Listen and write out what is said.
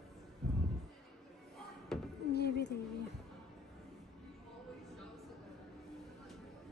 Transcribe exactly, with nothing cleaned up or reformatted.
ये भी देखिए।